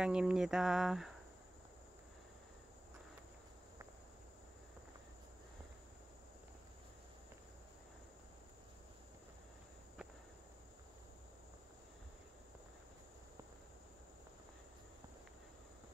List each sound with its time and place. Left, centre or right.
0.0 s speech: centre